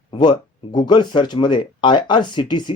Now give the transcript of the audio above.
व Google सर्चमध्ये IRCTC.